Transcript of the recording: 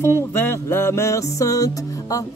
Vers la mer Sainte.